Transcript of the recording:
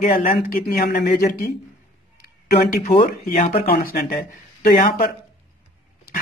गया। लेंथ कितनी हमने मेजर की, 24, यहाँ पर कांस्टेंट है। तो यहाँ पर।